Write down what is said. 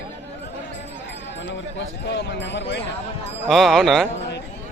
అవునా?